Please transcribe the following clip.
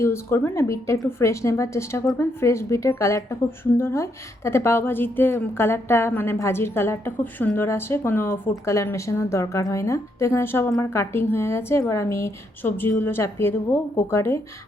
Use করবেন না, বিটটা একটু ফ্রেশ নেবার চেষ্টা করবেন। ফ্রেশ বিটের কালারটা খুব সুন্দর হয়, তাতে পাওভাজিতে কালারটা মানে ভাজির কালারটা খুব সুন্দর আসে, কোনো ফুড কালার মেশানোর দরকার হয় না। তো এখানে সব আমার কাটিং হয়ে গেছে। এবার আমি সবজিগুলো চাপিয়ে দেবো কুকারে।